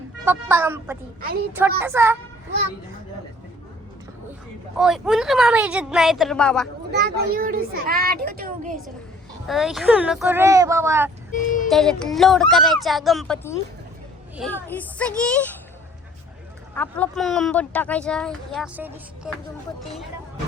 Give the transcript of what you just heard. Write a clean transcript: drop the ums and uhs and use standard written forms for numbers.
पप्पा गणपती आणि छोटासा. ओय, उंदीर मामा याच्यात नाही तर बाबा. दादा एवढं. ठेवते घ्यायचं. घेऊ नको रे बाबा. त्याच्यात लोड करायचा गणपती. ही सगळी आपला पण गणपती टाकायचा. हे असे दिसते गणपती.